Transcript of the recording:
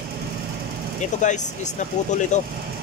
Ito guys is naputol ito.